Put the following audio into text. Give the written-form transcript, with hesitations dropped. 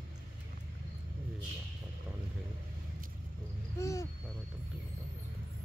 Cái gì mà còn thế. Rồi tấm.